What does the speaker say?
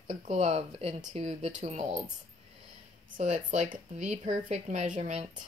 a glove into the two molds. So that's like the perfect measurement.